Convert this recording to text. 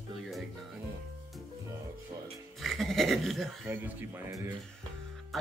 Spill your eggnog. No, it's fine. Can I just keep my head here?